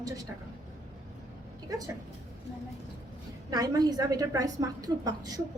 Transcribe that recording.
50 টাকা, ঠিক আছে? নাইমা হিজাব, এটার প্রাইস মাত্র 500।